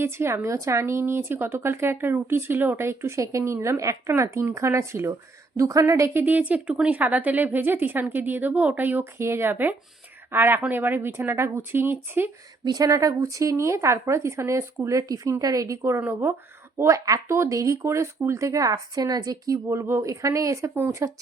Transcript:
দিয়েছি, আমিও চা নিয়ে নিয়েছি। গতকালকে একটা রুটি ছিল, ওটা একটু সেঁকে নিলাম। একটা না তিনখানা ছিল, দুখানা রেখে দিয়েছি, একটুখানি সাদা তেলে ভেজে তিশানকে দিয়ে দেবো, ওটাই ও খেয়ে যাবে। আর এখন এবারে বিছানাটা গুছিয়ে নিচ্ছি। বিছানাটা গুছিয়ে নিয়ে তারপরে তিশানের স্কুলের টিফিনটা রেডি করে নেবো। ও এত দেরি করে স্কুল থেকে আসছে না যে কি বলবো, এখানে এসে পৌঁছাচ্ছে।